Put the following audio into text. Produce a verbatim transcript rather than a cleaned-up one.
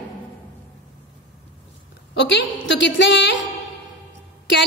Okay, तो कितने हैं?